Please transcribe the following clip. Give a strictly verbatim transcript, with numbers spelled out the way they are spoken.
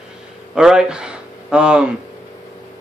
All right. Um.